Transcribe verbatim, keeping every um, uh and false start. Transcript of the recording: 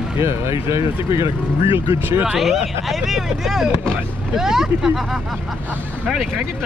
Yeah, I, I think we got a real good chance Right? of that. I think we do. Patty, can I get the